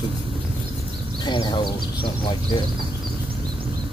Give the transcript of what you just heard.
Pantyhose or something like that.